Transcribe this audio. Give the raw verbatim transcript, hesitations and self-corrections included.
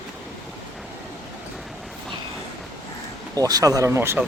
অসাধারণ, অসাধারণ।